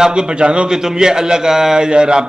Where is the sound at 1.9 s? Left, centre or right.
Right.